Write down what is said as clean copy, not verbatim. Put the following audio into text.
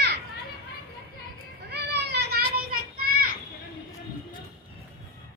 अबे मैं लगा नहीं सकता।